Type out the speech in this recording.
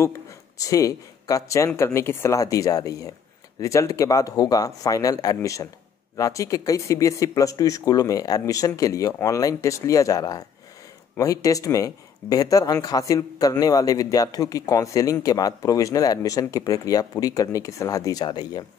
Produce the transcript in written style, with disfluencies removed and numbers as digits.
Group 6 का चयन करने की सलाह दी जा रही है। रिजल्ट के बाद होगा फाइनल एडमिशन। रांची के कई CBSE +2 स्कूलों में एडमिशन के लिए ऑनलाइन टेस्ट लिया जा रहा है। वहीं टेस्ट में बेहतर अंक हासिल करने वाले विद्यार्थियों की काउंसलिंग के बाद प्रोविजनल एडमिशन की प्रक्रिया पूरी करने की सलाह दी जा रही है।